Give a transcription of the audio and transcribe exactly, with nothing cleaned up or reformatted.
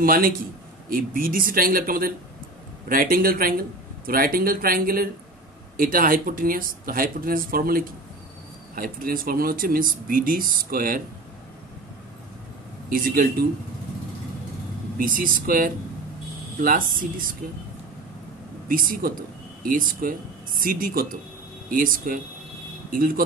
মানে কি এই বিডিসি ট্রায়াঙ্গেল একটা আমাদের right angle triangle তো রাইট অ্যাঙ্গেল ট্রায়াঙ্গেলের এটা হাইপোটেনিয়াস তো হাইপোটেনিয়াস ফর্মুলা কি হাইপোটেনিয়াস ফর্মুলা হচ্ছে means BD square is equal to BC square plus CD square BC কত এ স্কোয়ার সিডি কত এ স্কোয়ার এগুলো কত?